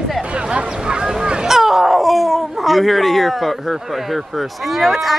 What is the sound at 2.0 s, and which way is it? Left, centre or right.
Speech, centre.